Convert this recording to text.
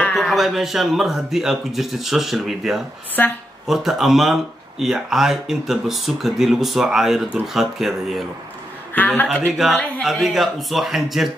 Horta waxaa waaye meeshaan mar haddii aad ku jirtid social media, horta ammaan iyo caay intaba sug. Haddii lagu soo caayana, dulqaadkeeda yeelo. Ileen adiga Marka dhib ma lehe, adiga usoo xanjeer.